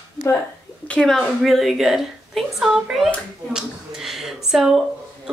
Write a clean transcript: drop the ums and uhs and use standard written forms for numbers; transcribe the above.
But came out really good. Thanks, Aubrey. So.